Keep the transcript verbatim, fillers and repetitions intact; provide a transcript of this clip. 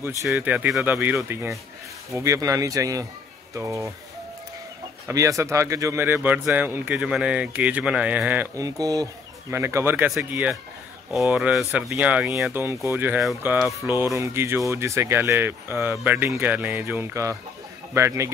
कुछ एहतियाती तदाबीर होती हैं, वो भी अपनानी चाहिए। तो अभी ऐसा था कि जो मेरे बर्ड्स हैं, उनके जो मैंने केज बनाए हैं, उनको मैंने कवर कैसे किया है और सर्दियां आ गई हैं तो उनको जो है उनका फ्लोर, उनकी जो जिसे कह लें बेडिंग कह लें, जो उनका बैठने की।